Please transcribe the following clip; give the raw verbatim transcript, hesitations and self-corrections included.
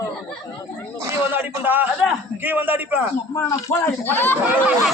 Key வந்து அடிப்பேன்டா, key வந்து அடிப்பேன். அம்மா, நான் போடா.